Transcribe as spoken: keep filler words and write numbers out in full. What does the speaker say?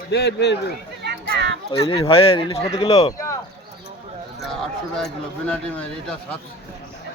ও, ইলিশ ভাইয়ের ইলিশ কত কিলো? এটা আটশো টাকা কিলো, বিনা ডিমের। এটা সাতশো।